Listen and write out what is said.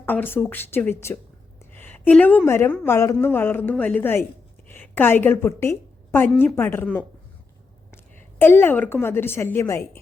അവർ സൂക്ഷിച്ചു വെച്ചു. ഇലവുമരം വളർന്നു വളർന്നു വലുതായി. കായ്കൾ പൊട്ടി പഞ്ഞി പടർന്നു. എല്ലാവർക്കും അതൊരു ശല്യമായി.